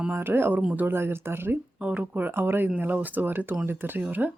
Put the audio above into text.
ಮಾಮಾರು, ಅವರು ಮುಧೋಳ್ದಾಗ ಇರ್ತಾರೆ ರೀ. ಅವರು ಕೂಡ ಅವರ ಇದನ್ನೆಲ್ಲ ಉಸ್ತುವಾರಿ ತೊಗೊಂಡಿದ್ದಾರೆ ರೀ ಅವರು.